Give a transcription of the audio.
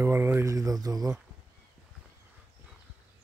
Voilà résidence Dodo.